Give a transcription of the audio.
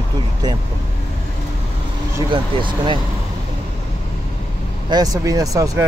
Do templo. Gigantesco, né? Essa Avenida São Oscar.